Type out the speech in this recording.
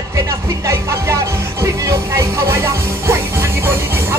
Then I spin like a car, spin me up like a wire. Wine on the body, this a